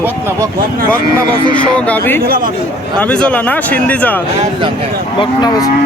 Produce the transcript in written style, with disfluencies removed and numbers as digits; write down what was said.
বকনা বাছুর সহ গাবি, গাবি জোলা না সিন্ধি জাত? বকনা বাছুর।